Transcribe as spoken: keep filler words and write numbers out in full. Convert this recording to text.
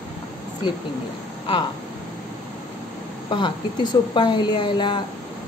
स्लीपिंगला आ. पहा, किती सोपं आहे लिहायला.